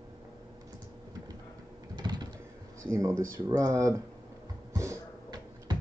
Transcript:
Let's email this to Rob.